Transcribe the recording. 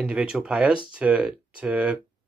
Individual players to